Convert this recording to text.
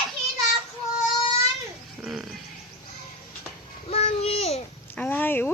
ทีละคน มังนี่ อะไร